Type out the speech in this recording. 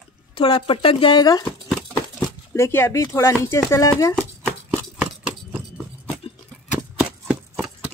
थोड़ा पटक जाएगा। देखिए अभी थोड़ा नीचे चला गया।